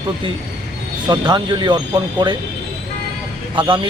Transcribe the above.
প্রতি শ্রদ্ধাঞ্জলি অর্পণ করে আগামী।